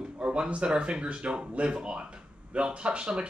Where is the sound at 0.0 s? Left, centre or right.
Right.